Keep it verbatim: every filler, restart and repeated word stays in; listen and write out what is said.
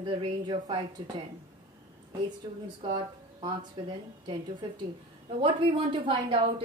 The range of five to ten. Eight students got marks within ten to fifteen. Now what we want to find out